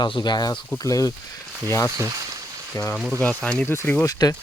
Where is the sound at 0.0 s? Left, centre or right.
Left.